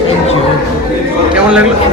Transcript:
কেমন লাগলো?